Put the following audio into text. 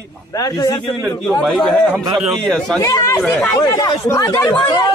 किसी की भी लड़की हो, भाई बहन, हम सबकी है, साझी है। अगर वो।